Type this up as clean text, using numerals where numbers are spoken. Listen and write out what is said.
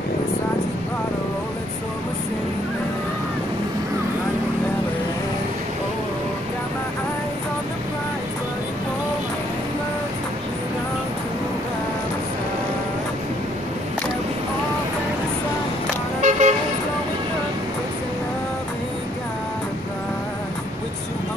Versace, Prada, Rolex, or Mercedes Benz. The grind will never end. Oh, got my eyes on the prize, but it won't be much without you by my side. Yeah, we all fantasize about our plans growing up. They say love ain't got a price. With you.